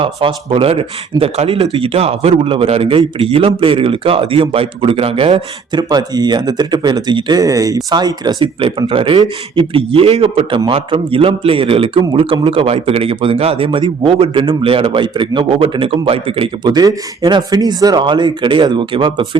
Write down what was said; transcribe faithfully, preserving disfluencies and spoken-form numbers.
Fast bowler இந்த கலியில தூக்கிட்டு அவர் உள்ள வராருங்க. இப்படி இளம் பிளேயர்களுக்கு அதிகம் வாய்ப்பு கொடுக்குறாங்க. திருப்பாத்தி அந்த திருட்டு பையில தூக்கிட்டு சாயிக் ரசீத் ப்ளே பண்றாரு. இப்படி ஏகப்பட்ட மாற்றம், இளம் பிளேயர்களுக்கு முழுக்க முழுக்க வாய்ப்பு கிடைக்க போகுதுங்க. அதே மாதிரி ஓவர் டென்னும் விளையாட வாய்ப்பு இருக்குங்க. ஓவர் டென்னுக்கும் வாய்ப்பு கிடைக்க போகுது. ஏன்னா ஃபினிஷர் ஆளே கிடையாது, ஓகேவா? இப்போ.